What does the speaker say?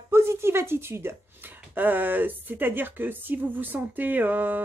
Positive attitude. C'est-à-dire que si vous vous sentez